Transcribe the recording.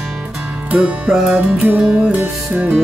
The pride and joy of Sarah.